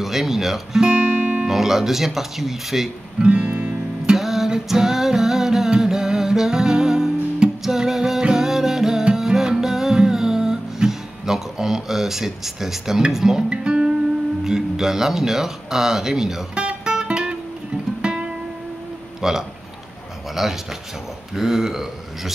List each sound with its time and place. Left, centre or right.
0.0 s speech: centre
0.8 s music: centre
1.5 s speech: centre
3.2 s guitar: centre
4.2 s music: centre
14.4 s speech: centre
16.5 s music: centre
19.2 s speech: centre